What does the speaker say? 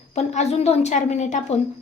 पण अजून 2-4 मिनिट आपण.